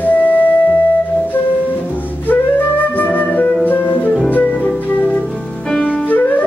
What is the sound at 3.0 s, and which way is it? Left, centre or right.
Flute, left.